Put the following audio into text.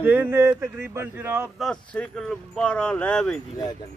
دن ایہہ تقریباً جناب 10 اک 12 لے ویندی۔